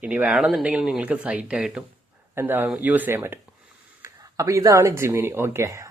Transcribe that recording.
ഇനി വേണമെന്നുണ്ടെങ്കിൽ നിങ്ങൾക്ക് സൈറ്റായിട്ടും യൂസ് ചെയ്യാൻ പറ്റും. അപ്പോൾ ഇതാണ് ജെമിനി. ഓക്കെ.